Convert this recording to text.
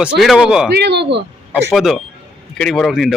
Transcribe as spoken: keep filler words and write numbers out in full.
Speed ಹೋಗು. ಸ್ಪೀಡಾಗಿ ಹೋಗು. ಅಪ್ಪದು ಈ ಕಡೆಗೆ ಬರೋಕ್ ನೀನು.